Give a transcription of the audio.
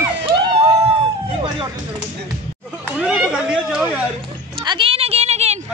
एक बारी और चलो, उन्होंने पकड़ लिया, जाओ यार। Again again again.